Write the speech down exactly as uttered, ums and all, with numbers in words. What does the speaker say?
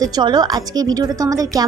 তো চলো, আজকের ভিডিওটা তোমাদের কেমন।